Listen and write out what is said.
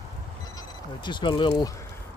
I've just got a little